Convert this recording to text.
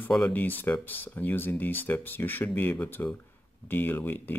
Follow these steps, and using these steps, you should be able to deal with the